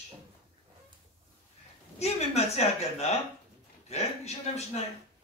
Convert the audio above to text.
אם יימצא הגנב, כן, ישלם שניים.